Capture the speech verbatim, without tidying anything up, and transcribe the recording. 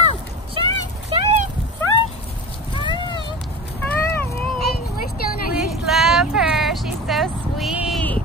Shy, shy, shy. Hi. Hi. And we're still in our We love her. She's so sweet.